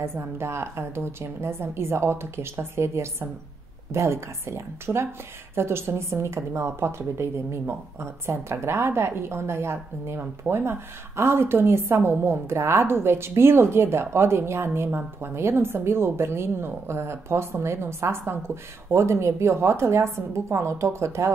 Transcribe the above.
Znam da dođem, ne znam iza otoke šta slijedi jer sam velika seljančura, zato što nisam nikad imala potrebe da idem mimo centra grada i onda ja nemam pojma, ali to nije samo u mom gradu, već bilo gdje da odem ja nemam pojma. Jednom sam bila u Berlinu poslom na jednom sastanku, ovdje mi je bio hotel, ja sam bukvalno od tog hotela.